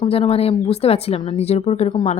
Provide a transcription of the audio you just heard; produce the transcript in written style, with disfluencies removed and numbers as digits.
যেন মানে বুঝতে পারছিলাম না নিজের উপর কীরকম।